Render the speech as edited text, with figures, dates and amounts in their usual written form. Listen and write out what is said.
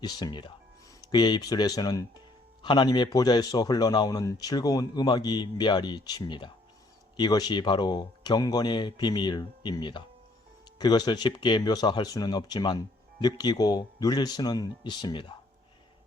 있습니다. 그의 입술에서는 하나님의 보좌에서 흘러나오는 즐거운 음악이 메아리 칩니다. 이것이 바로 경건의 비밀입니다. 그것을 쉽게 묘사할 수는 없지만 느끼고 누릴 수는 있습니다.